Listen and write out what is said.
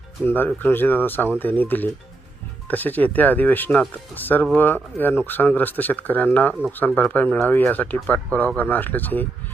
आमदार विक्रमसिंह सावंत यांनी दिली. तसेच येत्या अधिवेशनात सर्व या नुकसानग्रस्त शेतकऱ्यांना नुकसान भरपाई मिळावी यासाठी पाठपुरावा करणार असल्याचे.